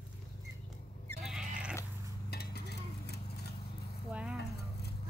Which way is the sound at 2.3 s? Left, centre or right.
Left.